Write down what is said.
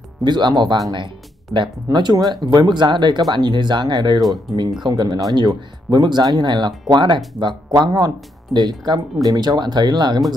Ví dụ áo màu vàng này đẹp. Nói chung ấy, với mức giá đây các bạn nhìn thấy giá ngay đây rồi, mình không cần phải nói nhiều. Với mức giá như này là quá đẹp và quá ngon. Để mình cho các bạn thấy là cái mức.